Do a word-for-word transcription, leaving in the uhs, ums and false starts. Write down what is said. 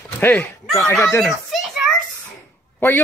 Hey, got, I got dinner. Caesars! Why are you